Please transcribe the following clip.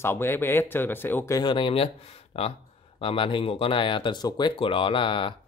60 fps chơi nó sẽ ok hơn anh em nhé. Đó. Và màn hình của con này tần số quét của nó là